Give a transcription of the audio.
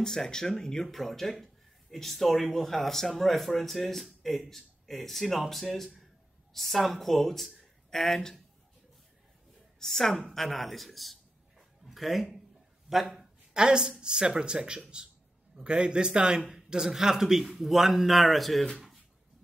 Section in your project. Each story will have some references, a synopsis, some quotes, and some analysis, okay? But as separate sections, okay? This time it doesn't have to be one narrative.